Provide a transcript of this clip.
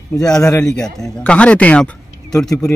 मुझे आधार अली कहते हैं। कहाँ रहते हैं आप? तुर्तीपुरी।